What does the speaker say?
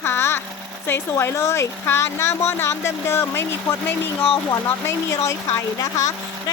ค้าสวยๆเลยคานหน้าหม้อน้ำเดิมๆ ไม่มีคดไม่มีงอหัวน็อตไม่มีรอยไขนะคะ